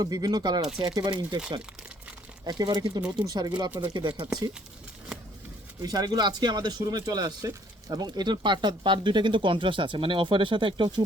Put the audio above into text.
বিভিন্ন কালার আছে, একেবারে ইনটেক শাড়ি, একেবারে কিন্তু নতুন শাড়িগুলো আপনাদেরকে দেখাচ্ছি। এই শাড়িগুলো আজকে আমাদের শোরুমে চলে আসছে এবং এটার পাড় দুইটা কিন্তু কন্ট্রাস্ট আছে, মানে অফারের সাথে একটা হচ্ছে।